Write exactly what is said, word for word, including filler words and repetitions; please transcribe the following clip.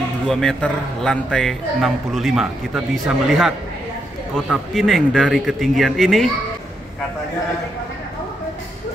Dua meter, lantai enam puluh lima. Kita bisa melihat kota Penang dari ketinggian ini. Katanya.